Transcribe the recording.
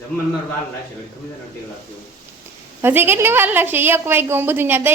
જમવાનું મારે વાર લાગશે ઘડી, ખબર છે ને, અડધી કલાક જેવું. હજી કેટલી વાર લાગશે? 1 વાગે હું બધું ત્યાં.